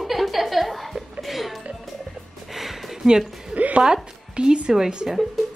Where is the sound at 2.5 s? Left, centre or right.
Centre.